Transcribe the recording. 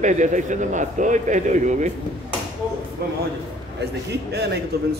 Perdeu, essa Alexandre matou e perdeu o jogo, hein? Vamos onde? É esse daqui? É, né, que eu tô vendo.